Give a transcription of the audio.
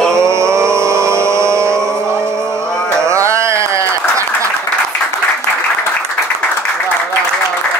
Bravo, bravo, bravo.